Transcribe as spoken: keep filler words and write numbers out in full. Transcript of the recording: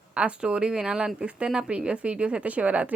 ఆ స్టోరీ వినాలనిపిస్తే నా previous videos అయితే శివరాత్రి.